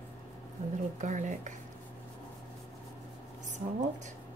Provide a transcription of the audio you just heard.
A little garlic salt.